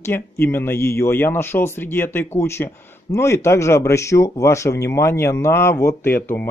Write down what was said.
Именно ее я нашел среди этой кучи. Ну и также обращу ваше внимание на вот эту.